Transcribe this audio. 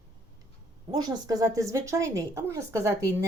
Можна сказати, звичайний, а можна сказати, і не.